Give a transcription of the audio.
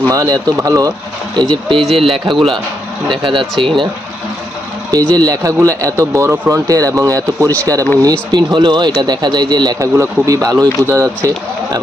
মান এত ভালো, এই যে পেজের লেখাগুলা দেখা যাচ্ছে কিনা, পেজের লেখাগুলো এত বড় ফ্রন্টের এবং এত পরিষ্কার এবং নিউজপ্রিন্ট হলেও এটা দেখা যায় যে লেখাগুলো খুবই ভালোই বোঝা যাচ্ছে।